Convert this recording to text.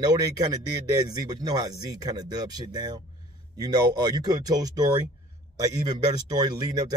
Know they kind of did that in Z, but you know how Z kind of dubbed shit down. You know, you could have told a story, like even better story leading up to